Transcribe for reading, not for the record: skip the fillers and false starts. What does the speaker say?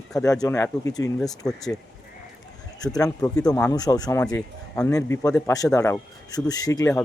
শিক্ষা দেওয়ার জন্য এত কিছু ইনভেস্ট করছে। সুতরাং প্রকৃত মানুষ হও সমাজে, অন্যের বিপদে পাশে দাঁড়াও, শুধু শিখলে হবে।